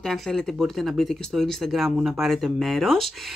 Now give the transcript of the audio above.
Αν θέλετε μπορείτε να μπείτε και στο Instagram μου να πάρετε μέρος.